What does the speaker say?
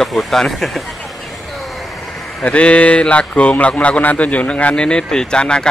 Rebutan. Jadi lagu mlaku-mlaku nang Tunjungan ini dicanangkan.